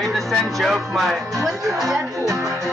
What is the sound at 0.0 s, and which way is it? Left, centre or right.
Speech, centre.